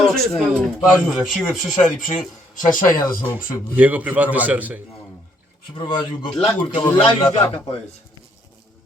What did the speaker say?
Patrz, Józef, siwy przyszedł i szerszenia ze sobą Jego prywatny przyprowadził. szerszeń. Przyprowadził go, kurka, bo lata. Dla Jóźwiaka powiedz.